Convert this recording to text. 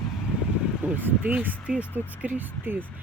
Ось тис, тис, тут скрізь тис.